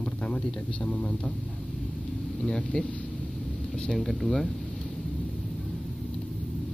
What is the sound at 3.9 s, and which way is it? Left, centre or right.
Speech, centre.